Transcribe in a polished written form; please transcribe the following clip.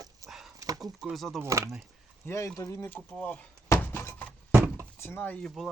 Покупкою задоволений. Я її до війни купував. Ціна її була.